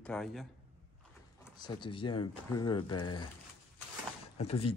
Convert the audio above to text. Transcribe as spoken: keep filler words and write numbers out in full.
Taille, ça devient un peu, ben, un peu vide.